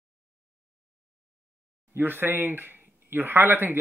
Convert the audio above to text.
You're saying, you're highlighting the